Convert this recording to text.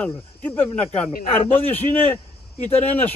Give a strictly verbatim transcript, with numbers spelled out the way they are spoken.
Τι πρέπει να κάνω; Αρμόδιος είναι, ήταν ένας.